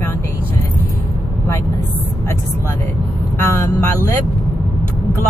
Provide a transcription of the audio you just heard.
Foundation. Like, I just love it. My lip gloss.